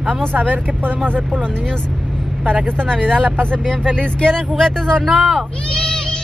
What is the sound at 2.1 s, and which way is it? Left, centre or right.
Vehicle, centre.